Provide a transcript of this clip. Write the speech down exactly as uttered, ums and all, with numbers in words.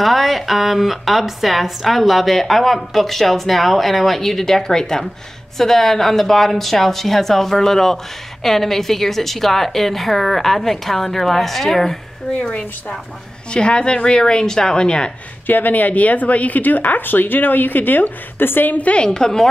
I am obsessed. I love it. I want bookshelves now, and I want you to decorate them. So then on the bottom shelf, she has all of her little anime figures that she got in her advent calendar last Yeah, I year. haven't rearranged that one. She hasn't rearranged that one yet. Do you have any ideas of what you could do? Actually, do you know what you could do? The same thing. Put more